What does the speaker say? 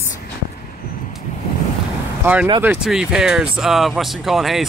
Are another three pairs of Western Coal and Hay.